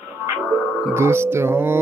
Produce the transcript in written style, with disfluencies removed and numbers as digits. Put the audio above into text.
دوست‌ها.